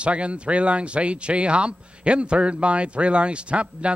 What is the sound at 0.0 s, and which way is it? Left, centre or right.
Speech, right.